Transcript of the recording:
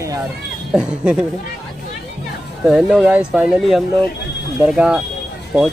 यार। तो hello guys, finally हम लोग दरगाह पहुंच।